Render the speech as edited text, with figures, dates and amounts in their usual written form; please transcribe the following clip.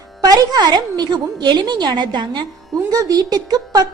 பரிகாரம் மிகவும் எளிமையானதாங்க. உங்க வீட்டுக்கு